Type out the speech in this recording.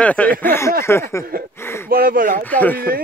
Voilà, terminé.